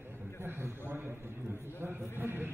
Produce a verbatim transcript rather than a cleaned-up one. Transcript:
Personne soigne qui joue le dix-neuf.